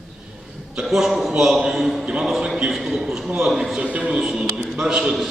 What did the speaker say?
Також ухвалою Івано-Франківського окружного адміністративного суду від 1.